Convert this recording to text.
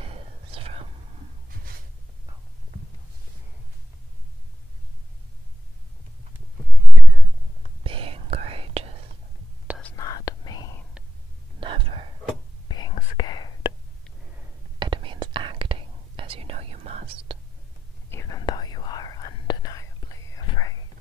Is from Being courageous does not mean never being scared. It means acting as you know you must, even though you are undeniably afraid.